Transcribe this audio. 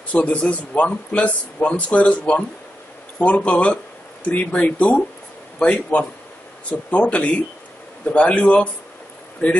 So this is 1 plus 1 square is 1 whole power 3 by 2 by 1. So totally the value of radius.